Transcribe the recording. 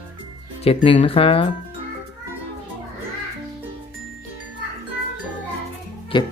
71นะครับ